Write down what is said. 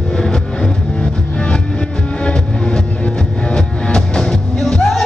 Yıllar.